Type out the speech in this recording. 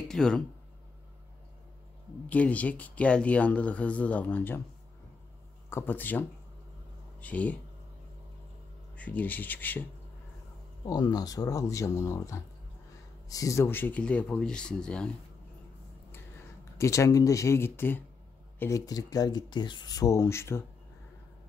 Bekliyorum. Gelecek. Geldiği anda da hızlı davranacağım. Kapatacağım şeyi. Şu girişi çıkışı. Ondan sonra alacağım onu oradan. Siz de bu şekilde yapabilirsiniz yani. Geçen gün de şey gitti. Elektrikler gitti. Su soğumuştu.